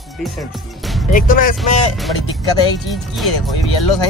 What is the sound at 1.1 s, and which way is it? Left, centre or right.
Speech, left.